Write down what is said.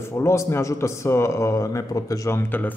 Folos, ne ajută să ne protejăm telefonul.